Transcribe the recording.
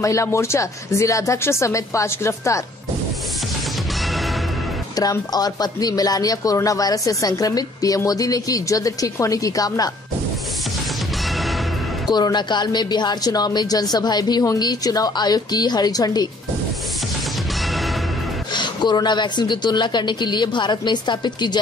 महिला मोर्चा जिलाध्यक्ष समेत 5 गिरफ्तार। ट्रंप और पत्नी Melania corona virus से संक्रमित, पीएम मोदी ने की जल्द ठीक होने की कामना। कोरोना काल में बिहार चुनाव में जनसभाएं भी होंगी, चुनाव आयोग की हरी झंडी। कोरोना वैक्सीन की तुलना करने के लिए भारत में स्थापित की।